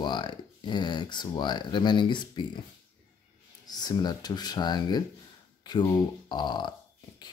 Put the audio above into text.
Y, X, Y, remaining is P. Similar to triangle QR.